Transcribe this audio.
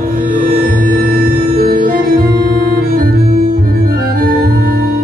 (no speech)